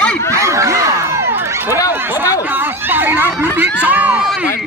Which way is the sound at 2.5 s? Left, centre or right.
Right.